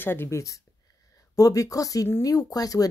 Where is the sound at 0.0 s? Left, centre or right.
Left.